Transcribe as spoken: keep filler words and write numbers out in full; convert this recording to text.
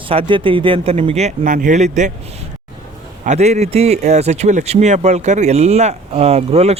ಸಾಧ್ಯತೆ ಇದೆ ಅಂತ ನಿಮಗೆ ನಾನು ಹೇಳಿದ್ದೆ. ಅದೇ ರೀತಿ ಆ, ಸಚಿವೆ ಲಕ್ಷ್ಮೀ ಹೆಬ್ಬಾಳ್ಕರ್ ಎಲ್ಲ ಆ, ಗೃಹಲಕ್ಷ್ಮಿ.